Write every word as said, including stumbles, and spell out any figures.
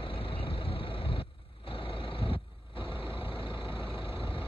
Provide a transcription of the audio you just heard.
(no speech)